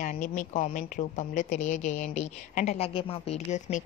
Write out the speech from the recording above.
మీ comment రూపంలో తెలియజేయండి. And అలాగే మా వీడియోస్ మీకు